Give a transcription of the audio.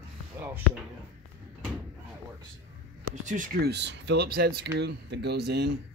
But I'll show you how it works. There's two screws. Phillips head screw that goes in.